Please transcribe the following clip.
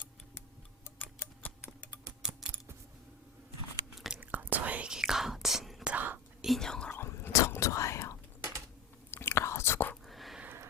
저희 애기가 진짜 인형을 엄청 좋아해요. 그래가지고.